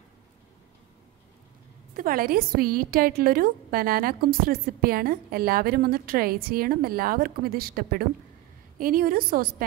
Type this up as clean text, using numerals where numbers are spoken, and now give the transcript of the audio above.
ഇത് വളരെ സ്വീറ്റായിട്ടുള്ളൊരു ബനാന കുംസ് റെസിപ്പിയാണ്. എല്ലാവരും ഒന്ന് ട്രൈ ചെയ്യണം, എല്ലാവർക്കും ഇത് ഇഷ്ടപ്പെടും. ഇനി ഒരു സോസ്